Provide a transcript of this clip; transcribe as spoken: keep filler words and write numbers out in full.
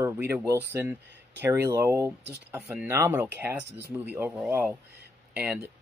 Rita Wilson, Carey Lowell, just a phenomenal cast of this movie overall. And